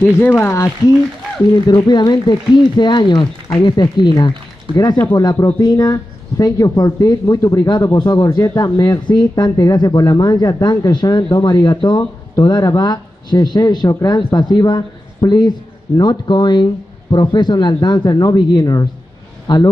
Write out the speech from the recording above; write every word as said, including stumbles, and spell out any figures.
Que lleva aquí ininterrumpidamente quince años en esta esquina. Gracias por la propina. Thank you for tip. Muito obrigado por sua gorjeta. Merci. Tante gracias por la manja. Danke schön. Domo arigato. Toda rabá. Sheshe, shokran, spasiba. Please, not coin. Professional dancer, no beginners. Aló.